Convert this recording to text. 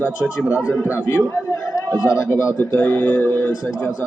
Za trzecim razem trafił. Zareagował tutaj sędzia.